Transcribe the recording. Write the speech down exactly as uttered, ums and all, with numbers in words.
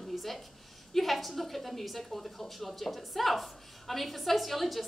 Music, you have to look at the music or the cultural object itself. I mean, for sociologists,